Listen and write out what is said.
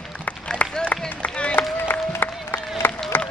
A zillion times.